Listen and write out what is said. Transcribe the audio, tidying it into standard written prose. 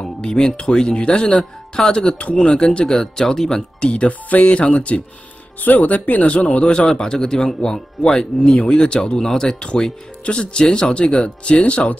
里面推进去。但是呢，它的这个凸呢跟这个脚底板抵得非常的紧，所以我在变的时候呢，我都会稍微把这个地方往外扭一个角度，然后再推，就是减少这个。